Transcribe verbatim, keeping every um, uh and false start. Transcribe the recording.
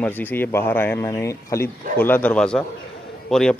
मर्ज़ी से ये बाहर आए हैं। मैंने खाली खोला दरवाज़ा और ये।